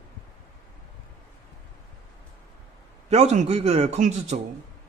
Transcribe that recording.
标准规格的控制轴。